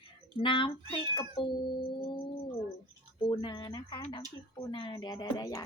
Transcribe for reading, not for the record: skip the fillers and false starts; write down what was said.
น้ำพริกกระปู ปูนานะคะ น้ำพริกปูนา เดี๋ยวเดี๋ยวเดี๋ยวอยาก